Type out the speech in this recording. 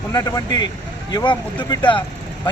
ఉన్నటువంటి యువ ముద్దుబిడ్డ.